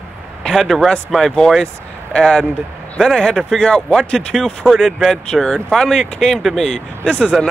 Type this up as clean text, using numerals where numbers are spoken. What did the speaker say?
Had to rest my voice, and then I had to figure out what to do for an adventure, and finally it came to me. This is an